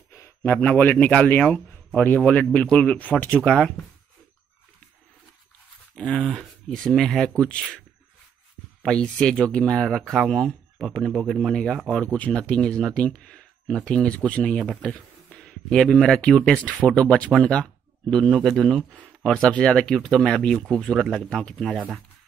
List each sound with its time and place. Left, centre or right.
0.4 s speech: left
6.0 s speech: centre
8.8 s speech: centre
12.0 s speech: centre
15.2 s a sound: centre
16.2 s speech: centre
21.6 s speech: centre